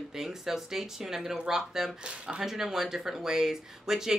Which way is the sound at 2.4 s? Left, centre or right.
Centre.